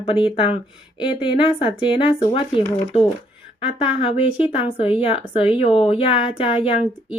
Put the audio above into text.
paṇītaṃ, etena saccena suvatthi hotu. Attā have jitaṃ seyyo, yā cāyaṃ